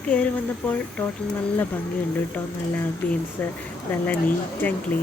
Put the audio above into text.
കയറി വന്നപ്പോൾ ടോട്ടൽ നല്ല ഭംഗിയുണ്ട് കേട്ടോ. നല്ല ആംബിയൻസ്, നല്ല neat and clean.